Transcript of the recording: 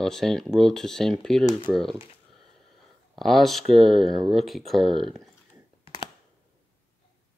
Road to St. Petersburg. Oscar, rookie card.